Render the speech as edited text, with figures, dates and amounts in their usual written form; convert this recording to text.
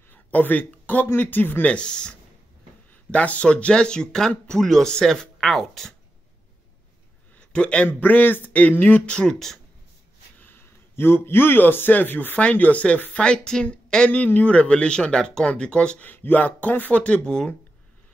Of a cognitiveness that suggests you can't pull yourself out to embrace a new truth. You yourself, you find yourself fighting any new revelation that comes because you are comfortable.